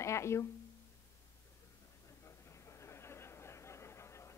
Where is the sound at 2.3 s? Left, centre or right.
Left.